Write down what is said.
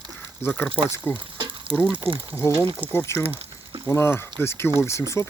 Закарпатську рульку, голонку копчену. Вона десь кіло 800.